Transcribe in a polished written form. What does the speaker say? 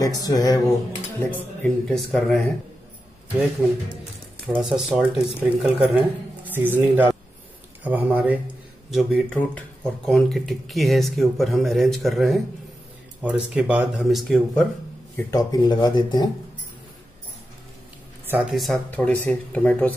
Legs जो है वो लेग्स इंटरेस्ट कर रहे हैं। एक मिनट, थोड़ा सा सॉल्ट स्प्रिंकल कर रहे हैं, सीजनिंग डाल। अब हमारे जो बीटरूट और कॉर्न की टिक्की है इसके ऊपर हम अरेंज कर रहे हैं और इसके बाद हम इसके ऊपर ये टॉपिंग लगा देते हैं। साथ ही साथ थोड़ी सी टोमेटोज।